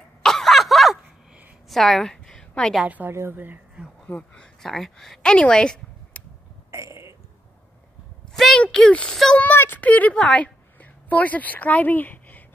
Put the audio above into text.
Sorry, my dad farted over there. Sorry. Anyways, thank you so much, PewDiePie, for subscribing.